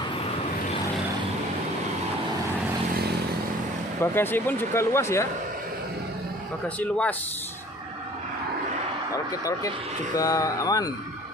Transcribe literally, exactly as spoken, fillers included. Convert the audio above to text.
Bagasi pun juga luas ya. Bagasi luas. Tolkit-tolkit juga aman.